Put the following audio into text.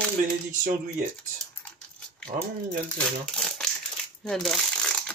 Bénédiction douillette. Vraiment mignonne celle-là. J'adore.